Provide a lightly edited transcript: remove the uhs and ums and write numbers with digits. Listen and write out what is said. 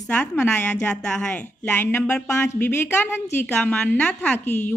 साथ मनाया जाता है। लाइन नंबर 5, विवेकानंद जी का मानना था कि।